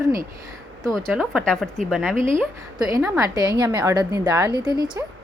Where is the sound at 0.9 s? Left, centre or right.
Centre.